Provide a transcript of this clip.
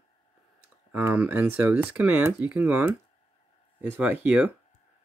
And so this command you can run is right here.